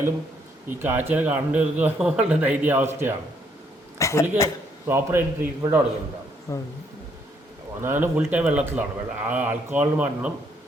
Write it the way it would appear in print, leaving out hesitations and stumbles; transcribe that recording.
ഈ കാഴ്ച കാണേണ്ടവർക്ക് വളരെ ദയനീയ അവസ്ഥയാണ്. പുള്ളിക്ക് പ്രോപ്പറായിട്ട് ട്രീറ്റ്മെൻറ്റ് കൊടുക്കുന്നുണ്ടാണ്. ഒന്നാണ് ഫുൾ ടൈം വെള്ളത്തിലാണ്. ആ ആൽക്കഹോൾ മാറ്റണം.